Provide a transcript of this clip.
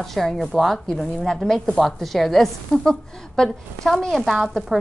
Sharing your block. You don't even have to make the block to share this. But tell me about the